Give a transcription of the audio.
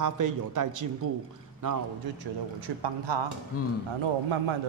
咖啡有待进步，那我就觉得我去帮他，然后慢慢的。